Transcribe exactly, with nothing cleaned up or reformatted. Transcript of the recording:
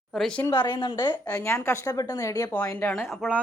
ഋഷിൻ പറയുന്നുണ്ട്, ഞാൻ കഷ്ടപ്പെട്ട് നേടിയ പോയിന്റാണ്, അപ്പോൾ ആ.